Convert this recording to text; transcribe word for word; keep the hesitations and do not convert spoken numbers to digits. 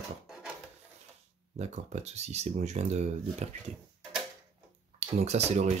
D'accord, pas de souci, c'est bon, je viens de, de percuter. Donc ça, c'est l'origine.